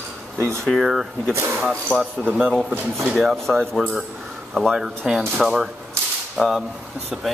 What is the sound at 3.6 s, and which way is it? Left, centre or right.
Speech, centre.